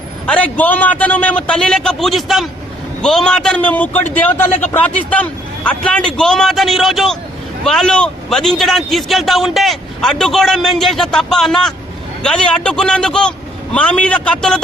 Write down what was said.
అరే గోమాతను మేము తల్లి లెక్క పూజిస్తాం, గోమాతను మేము ముక్కటి దేవత లెక్క ప్రార్థిస్తాం. అట్లాంటి గోమాతను ఈరోజు వాళ్ళు వధించడానికి తీసుకెళ్తా ఉంటే అడ్డుకోవడం మేము చేసిన తప్ప అన్న. గది అడ్డుకున్నందుకు మా మీద కత్తులతో.